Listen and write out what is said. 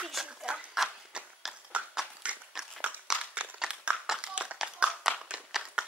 Zoeken.